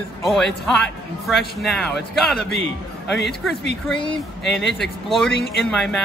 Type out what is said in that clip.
Oh, it's hot and fresh now. It's gotta be. I mean, it's Krispy Kreme and it's exploding in my mouth.